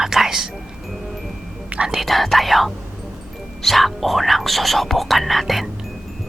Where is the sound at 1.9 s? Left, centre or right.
Centre.